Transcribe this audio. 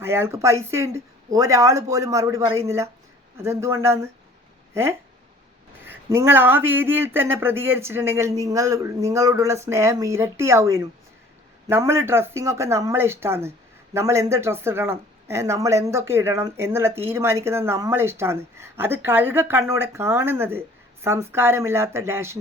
അയാൾക്ക് പൈസയുണ്ട്, ഒരാൾ പോലും മറുപടി പറയുന്നില്ല. അതെന്തുകൊണ്ടാന്ന്? നിങ്ങൾ ആ വേദിയിൽ തന്നെ പ്രതികരിച്ചിട്ടുണ്ടെങ്കിൽ നിങ്ങളോടുള്ള സ്നേഹം ഇരട്ടിയാവുകയും. നമ്മൾ ഡ്രസ്സിങ്ങൊക്കെ നമ്മളെ ഇഷ്ടമാണ്. നമ്മൾ എന്ത് ഡ്രസ്സ് ഇടണം, നമ്മൾ എന്തൊക്കെ ഇടണം എന്നുള്ള തീരുമാനിക്കുന്നത് നമ്മളെ ഇഷ്ടമാണ്. അത് കഴുക കണ്ണോടെ കാണുന്നത് സംസ്കാരമില്ലാത്ത ഡാഷിന്റെ.